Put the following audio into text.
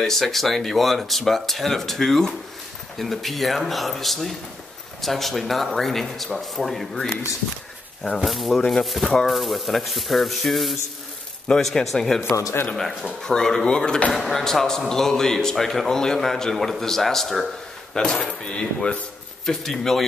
691, it's about 10 of 2 in the PM, obviously. It's actually not raining, it's about 40 degrees. And I'm loading up the car with an extra pair of shoes, noise-canceling headphones, and a MacBook Pro to go over to the grandparents' house and blow leaves. I can only imagine what a disaster that's going to be with 50 million.